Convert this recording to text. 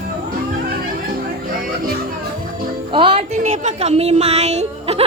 อ๋อ ตี้นี่เปิ้นก็มีไมค์